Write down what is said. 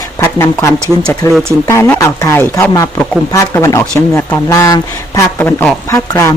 พัดนำความชื้นจากทะเลจีนใต้และอ่าวไทยเข้ามาปกคลุมภาคตะวันออกเฉียงเหนือตอนล่าง ภาคตะวันออกภาคกลาง